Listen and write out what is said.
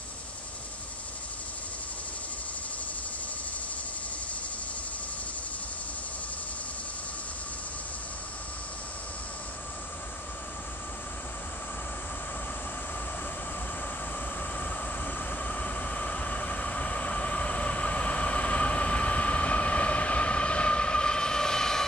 (no speech)